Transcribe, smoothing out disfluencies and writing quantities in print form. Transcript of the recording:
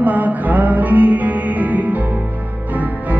かに。